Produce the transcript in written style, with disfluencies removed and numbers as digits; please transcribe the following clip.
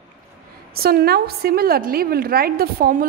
So now similarly we'll write the formula.